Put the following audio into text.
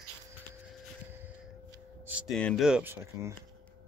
Stand up so I can.